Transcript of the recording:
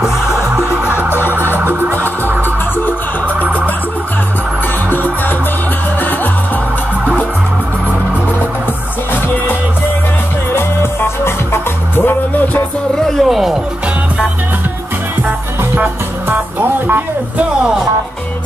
Buenas noches, Arroyo. Aquí está.